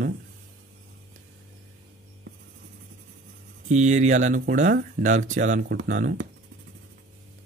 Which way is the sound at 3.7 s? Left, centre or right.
Right.